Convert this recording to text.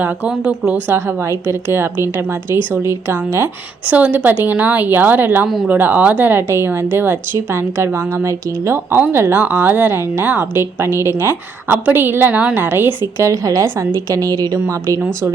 அக்கௌண்ட்டும் close ஆக வாய்ப்பு இருக்குது அப்படின்ற மாதிரி சொல்லியிருக்காங்க. ஸோ வந்து பார்த்திங்கன்னா யாரெல்லாம் உங்களோட ஆதார் அட்டையை வந்து வச்சு பேன் கார்டு வாங்காமல் இருக்கீங்களோ அவங்கெல்லாம் ஆதார் எண்ணை அப்டேட் பண்ணிவிடுங்க. அப்படி இல்லைனா நிறைய சிக்கல்களை சந்திக்க நேரிடும் அப்படின்னு சொல்லி.